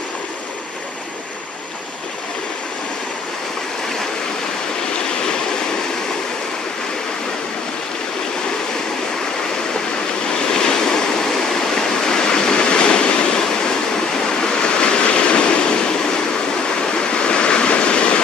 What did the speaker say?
(no speech)